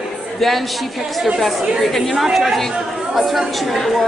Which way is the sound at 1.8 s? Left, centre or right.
Centre.